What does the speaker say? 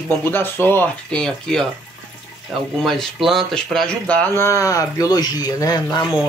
Bambu da sorte, tem aqui, ó, algumas plantas para ajudar na biologia, né? Na